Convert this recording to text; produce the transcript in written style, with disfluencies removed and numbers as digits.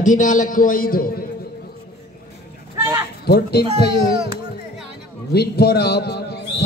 14-5, 14-5 win for.